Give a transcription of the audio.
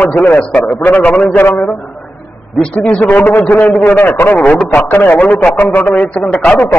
మధ్యలో వేస్తారు. ఎప్పుడైనా గమనించారా మీరు? దిష్టి తీసి రోడ్డు మధ్యలో ఎందుకు వేయడం? ఎక్కడో రోడ్డు పక్కన ఎవరు తొక్కని చోట వేయచ్చకంటే కాదు,